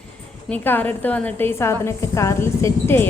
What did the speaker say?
ഇനി കാറെടുത്ത് വന്നിട്ട് ഈ സാധനമൊക്കെ കാറിൽ സെറ്റ് ചെയ്യാം.